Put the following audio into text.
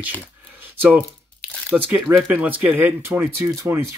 you. So let's get ripping. Let's get hitting. 22, 23.